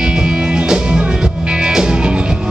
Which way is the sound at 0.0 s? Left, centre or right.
Centre.